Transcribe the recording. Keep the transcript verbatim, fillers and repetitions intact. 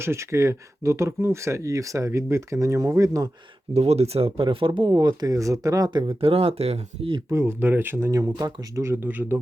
Трошечки доторкнувся, і все, відбитки на ньому видно. Доводиться перефарбовувати, затирати, витирати. І пил, до речі, на ньому також дуже-дуже добре.